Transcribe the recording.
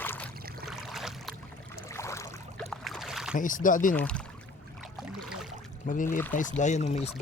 May isda din oh. Maliliit na isda yan oh, may isda.